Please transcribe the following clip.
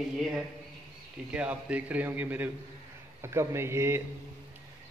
ये है, ठीक है, आप देख रहे होंगे मेरे अकब में ये।